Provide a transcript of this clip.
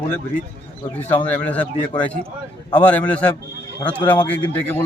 বলে ব্রিজ, ওই ব্রিজটা আমাদের এমএলএ সাহেব দিয়ে করাইছি। আবার এমএলএ সাহেব হঠাৎ করে আমাকে একদিন ডেকে বলল।